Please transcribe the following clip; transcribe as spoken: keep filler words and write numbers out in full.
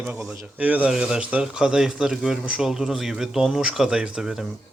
Yemek olacak. Evet arkadaşlar, kadayıfları görmüş olduğunuz gibi donmuş kadayıftı benim.